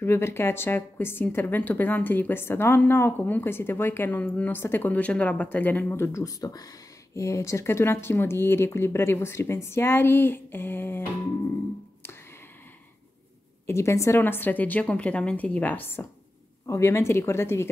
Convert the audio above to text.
Proprio perché c'è questo intervento pesante di questa donna o comunque siete voi che non state conducendo la battaglia nel modo giusto. E cercate un attimo di riequilibrare i vostri pensieri e di pensare a una strategia completamente diversa. Ovviamente ricordatevi che